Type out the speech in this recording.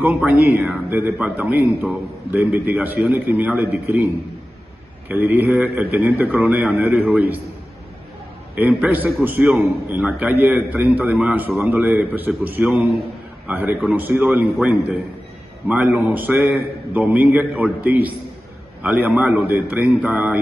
Compañía del Departamento de Investigaciones Criminales DICRIM, que dirige el teniente coronel Aneri Ruiz, en persecución en la calle 30 de Marzo, dándole persecución al reconocido delincuente Marlon José Domínguez Ortiz, alias Marlon, de 30